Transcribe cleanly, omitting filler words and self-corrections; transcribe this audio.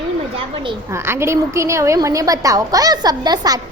મજા પડે. હા, આંગળી મૂકીને હવે મને બતાવો, કયો શબ્દ સાચો?